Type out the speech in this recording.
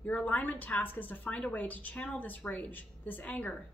Your alignment task is to find a way to channel this rage, this anger,